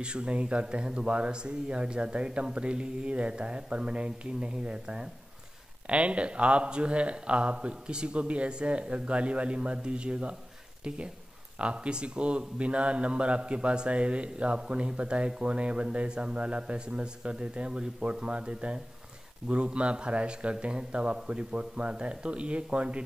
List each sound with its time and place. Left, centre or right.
0.0 s a man's voice: right
11.5 s a man's voice: right